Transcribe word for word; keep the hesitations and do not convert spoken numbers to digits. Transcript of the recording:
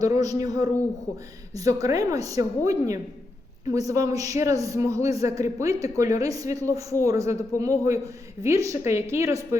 Дорожнього руху. Зокрема, сьогодні ми з вами ще раз змогли закріпити кольори світлофору за допомогою віршика, який розповідає.